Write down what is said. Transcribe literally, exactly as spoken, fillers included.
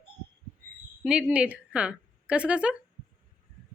नीट नीट. हां, कसं कसं?